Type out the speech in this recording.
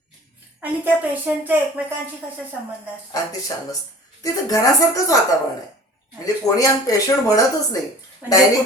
आणि त्या पेशंटचा एकमेकांशी कसा संबंध असतो? अगदी छान असतं. तिथं घरासारखंच वातावरण आहे, म्हणजे कोणी आम्ही पेशंट म्हणतच नाही. डायनिंग.